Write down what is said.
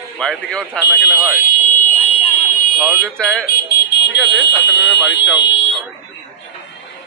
বাইরে থেকে আবার চা না খেলে হয়? সহজের চায় ঠিক আছে, তার সঙ্গে বাড়ির চাও হবে।